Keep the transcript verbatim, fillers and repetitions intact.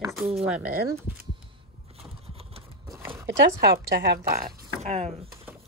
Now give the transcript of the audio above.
Is lemon. It does help to have that um,